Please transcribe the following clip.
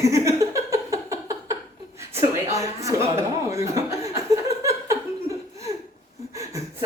สวยออร่า สวยออร่าจริง